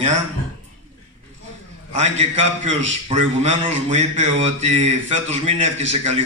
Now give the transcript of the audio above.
Αν και κάποιος προηγουμένως μου είπε ότι φέτος μην εύχεσαι καλή.